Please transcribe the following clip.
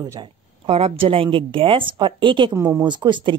हो जाए। और अब जलाएंगे गैस और एक एक मोमोज को इस तरीके।